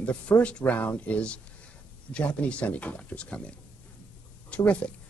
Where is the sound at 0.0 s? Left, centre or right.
Left.